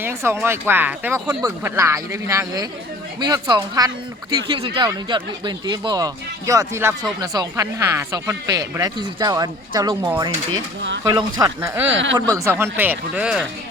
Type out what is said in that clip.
ยัง 200 กว่า แต่ว่าคนเบิ่งผัดหลายอยู่เด้พี่นางเอ้ย มีฮอด 2,000 ที่คลิปสุเจ้านี่ยอดวิวเบิ่งติบ่ ยอดที่รับชมน่ะ 2,500 2,800 บ่ได้ที่สุเจ้าอันเจ้าลงหมอนี่เห็นติ ค่อยลงช็อตนะ เออ คนเบิ่ง 2,800 พุ้นเด้อ